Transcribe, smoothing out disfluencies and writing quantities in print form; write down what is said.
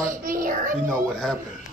We know what happened.